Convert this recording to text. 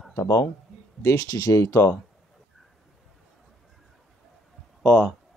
Tá bom? Deste jeito, ó. Ó.